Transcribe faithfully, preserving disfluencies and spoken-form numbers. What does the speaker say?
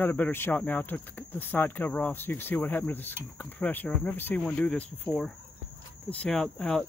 Got a better shot now. I took the side cover off so you can see what happened to this compressor. I've never seen one do this before. But see how, how